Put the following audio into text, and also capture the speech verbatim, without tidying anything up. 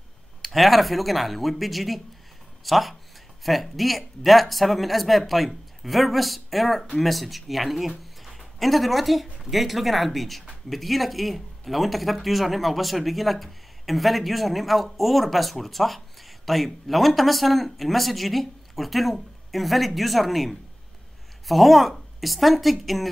هيعرف ي login على ال web page دي، صح؟ فدي ده سبب من الأسباب. طيب، verbose error message يعني إيه؟ انت دلوقتي جاي ت login على ال page، بتجي لك إيه؟ لو انت كتبت username أو password بيجي لك invalid username أو or password، صح؟ طيب، لو انت مثلا ال message دي قلت له invalid username، فهو استنتج ان.